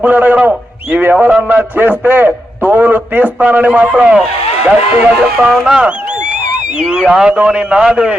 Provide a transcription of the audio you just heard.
అడగడం, ఇవి ఎవరన్నా చేస్తే తోలు తీస్తానని మాత్రం గట్టిగా చెప్తా ఉన్నా. ఈ ఆదోని నాది.